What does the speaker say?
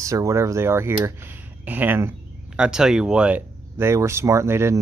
or whatever they are here. And I tell you what, they were smart and they didn't